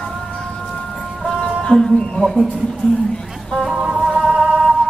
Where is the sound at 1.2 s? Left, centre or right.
Centre.